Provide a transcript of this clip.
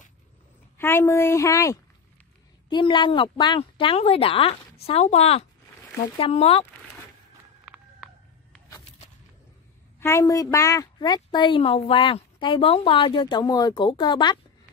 22 Kim Lân Ngọc Băng trắng với đỏ 6 bo 101. 23 Redty màu vàng, cây 4 bo vô chậu 10 củ cơ bắp.